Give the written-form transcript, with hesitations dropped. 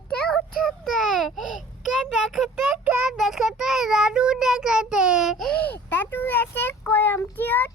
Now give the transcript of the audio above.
উঠেছে কে দেখেতে, কে দেখেতে, দাদু দেখেতে, দাদু এসে কয়ম।